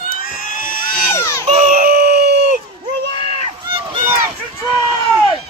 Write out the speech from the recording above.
Move! Relax! Relax and drive!